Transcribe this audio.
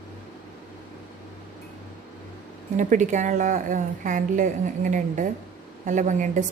ഇങ്ങനെ പിടിക്കാനുള്ള ഹാൻഡിൽ ഇങ്ങനെയുണ്ട്, നല്ല ഭംഗിയുണ്ട്.